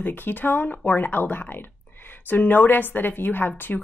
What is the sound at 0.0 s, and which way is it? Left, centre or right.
Speech, left.